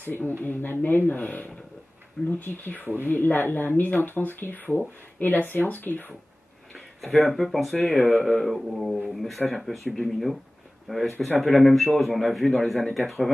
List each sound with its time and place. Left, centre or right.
0.0 s speech: left
7.2 s a man's voice: centre